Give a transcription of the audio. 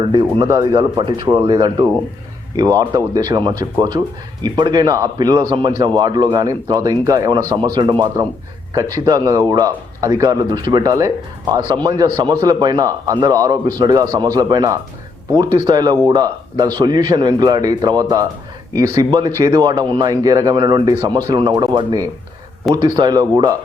ఉన్నతాధికారులు పట్టించుకోవడం లేదంటూ ఈ వార్త ఉద్దేశంగా మనం చెప్పుకోవచ్చు. ఇప్పటికైనా ఆ పిల్లలకు సంబంధించిన వార్డులో కానీ తర్వాత ఇంకా ఏమైనా సమస్యలు ఉంటే మాత్రం ఖచ్చితంగా కూడా అధికారులు దృష్టి పెట్టాలి. ఆ సంబంధించిన సమస్యలపైన అందరూ ఆరోపిస్తున్నట్టుగా ఆ సమస్యలపైన పూర్తి స్థాయిలో కూడా దాని సొల్యూషన్ వెంకలాడి తర్వాత ఈ సిబ్బంది చేతివాటం ఉన్న ఇంకే రకమైనటువంటి సమస్యలు ఉన్నా కూడా వాటిని పూర్తి స్థాయిలో కూడా.